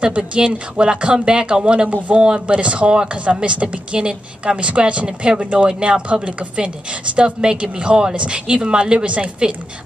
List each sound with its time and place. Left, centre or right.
0.0 s a woman's voice: right
9.1 s a woman's voice: right